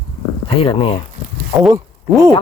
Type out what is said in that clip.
ใช่ละแม่ เอาเบิ่ง อู้